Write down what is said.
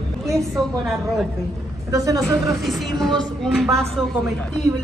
Queso con arrope. Entonces nosotros hicimos un vaso comestible.